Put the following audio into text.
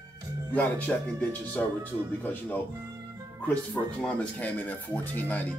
You got to check indentured servitude because, you know, Christopher Columbus came in 1493.